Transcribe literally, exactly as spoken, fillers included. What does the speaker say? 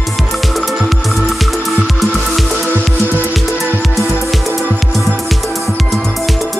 (no speech)